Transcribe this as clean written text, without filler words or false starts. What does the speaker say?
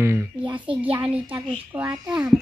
या से ज्ञानी तक उसको आता है। हम।